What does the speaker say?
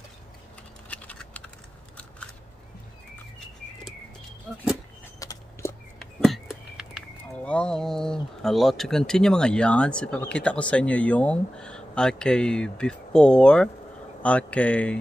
Hello. Hello, to continue mga yads, ipapakita ko sa inyo yung okay, before, okay,